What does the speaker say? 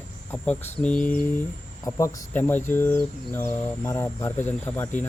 અપક્ષ તેમજ મારા ભારતીય જનતા પાર્ટીના.